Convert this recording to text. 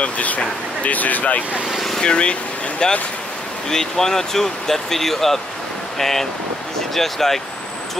Love this thing. This is like curry, and that you eat one or two, that fill you up. And this is just like